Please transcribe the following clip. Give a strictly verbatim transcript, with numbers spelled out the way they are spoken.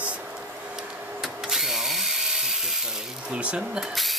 So, let's get those loosened.